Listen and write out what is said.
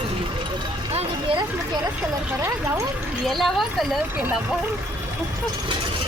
हा, केलंच मग, केलंच कलर बरं जाऊन. येला वा कलर केला बघ.